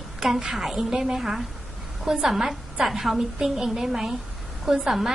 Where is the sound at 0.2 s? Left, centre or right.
Centre.